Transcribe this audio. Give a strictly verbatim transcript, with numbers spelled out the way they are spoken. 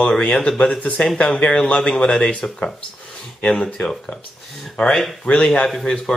Oriented, but at the same time very loving with that Ace of Cups and the Two of Cups. All right, really happy for you, Scorpio.